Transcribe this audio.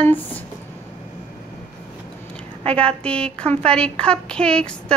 I got the confetti cupcakes.